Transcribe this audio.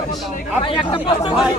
একটা প্রশ্ন।